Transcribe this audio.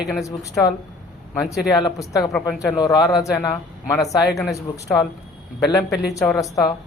Ganesh book stall Mancherial పుస్తక ప్రపంచంలో రారాజైన మన సాయి గణేష్ బుక్ స్టాల్, బెల్లంపల్లి చౌరస్తా,